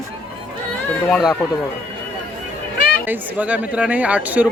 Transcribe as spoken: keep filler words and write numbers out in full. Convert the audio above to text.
पण तुम्हाला दाखवतो बघा. Guys, बघा मित्रांनो, आठशे.